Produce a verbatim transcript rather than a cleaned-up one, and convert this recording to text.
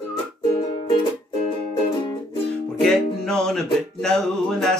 We're getting on a bit now, and that's